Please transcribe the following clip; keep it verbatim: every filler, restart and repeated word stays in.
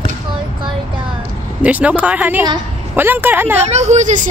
Car, car down. There's no car, honey. Walang car, anak. I don't know who this.